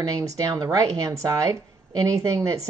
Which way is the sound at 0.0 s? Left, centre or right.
Right.